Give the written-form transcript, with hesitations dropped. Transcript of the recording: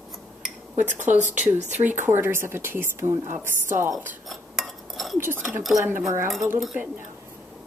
What's close to 3/4 of a teaspoon of salt. I'm just going to blend them around a little bit now.